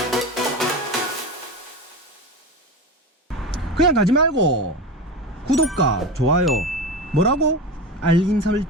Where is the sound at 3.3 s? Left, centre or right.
Centre.